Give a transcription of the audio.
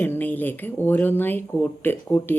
എണ്ണയിലേക്ക് ഓരോന്നായി കൂട്ടി.